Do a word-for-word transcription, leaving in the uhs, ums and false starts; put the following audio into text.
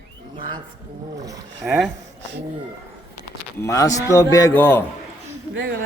হ্যাঁ, মাছ তো বেগ।